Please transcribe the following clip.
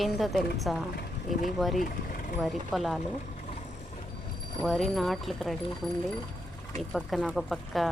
ఏందో తెలుసా? ఇది వరి పొలాలు. వరి నాట్లకు రెడీగా ఉంది. ఈ పక్కన ఒక పక్క.